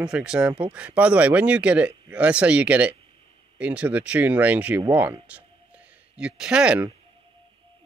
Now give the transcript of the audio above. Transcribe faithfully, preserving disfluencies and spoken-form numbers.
For example. By the way, when you get it, let's say you get it into the tune range you want, you can